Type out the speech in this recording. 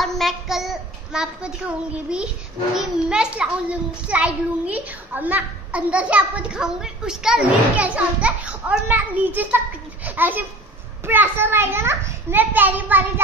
और मैं कल मैं आपको दिखाऊंगी भी कि मैं स्लाइड लूंगी और मैं अंदर से आपको दिखाऊंगी उसका लिड कैसा होता है। और मैं नीचे तक ऐसे प्रेशर आएगा ना, मैं पहली बार।